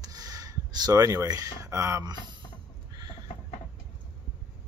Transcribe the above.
So anyway,